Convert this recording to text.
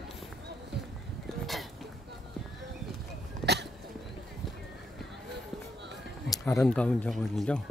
아름다운 정원이죠.